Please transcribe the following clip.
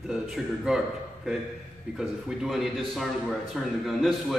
the trigger guard, okay? Because if we do any disarms where I turn the gun this way,